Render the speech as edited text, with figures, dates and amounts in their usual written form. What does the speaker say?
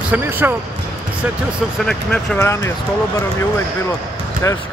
Sam išao, setio sam se nekih mečeva ranije, s Kolubarom je uvek bilo teško.